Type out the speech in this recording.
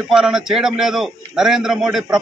పరిపాలన చేయడం లేదు. నరేంద్ర మోడీ.